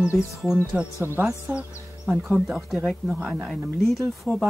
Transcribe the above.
Bis runter zum Wasser. Man kommt auch direkt noch an einem Lidl vorbei.